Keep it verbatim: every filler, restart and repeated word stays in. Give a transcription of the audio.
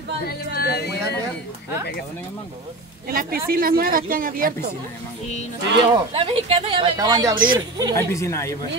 En las piscinas nuevas que han abierto. Sí, viejo. La mexicana ya me acaban de abrir. Hay piscina ahí, pues.